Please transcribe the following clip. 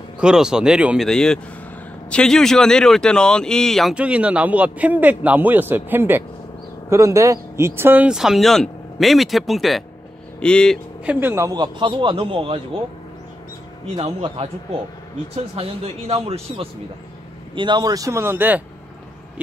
걸어서 내려옵니다. 이 최지우 씨가 내려올 때는 이 양쪽에 있는 나무가 편백나무였어요. 편백. 그런데 2003년 매미 태풍 때 이 편백나무가 파도가 넘어와 가지고 이 나무가 다 죽고 2004년도에 이 나무를 심었습니다. 이 나무를 심었는데.